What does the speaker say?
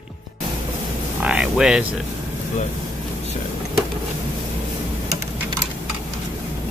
Alright, where is it? Look. So.